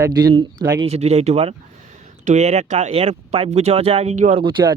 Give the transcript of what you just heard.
দুজন লাগিয়েছে, দুইটা ইউটিউবার। তো এর পাইপ গুছে আছে আগে কি ওর গুছে আছে।